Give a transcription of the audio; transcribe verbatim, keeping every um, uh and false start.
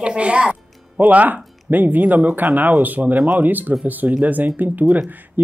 Olá, bem-vindo ao meu canal. Eu sou André Maurício, professor de desenho e pintura, e